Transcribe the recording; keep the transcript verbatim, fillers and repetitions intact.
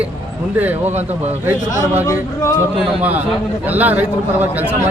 ಮುಂದೆ ಹೋಗುವಂಥ ಬ- ರೈತರ ಪರವಾಗಿ ಮತ್ತು ನಮ್ಮ ಎಲ್ಲ ರೈತರ ಪರವಾಗಿ ಕೆಲಸ.